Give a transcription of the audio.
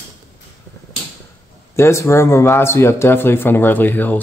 This room reminds me of definitely from the Waverly Hills.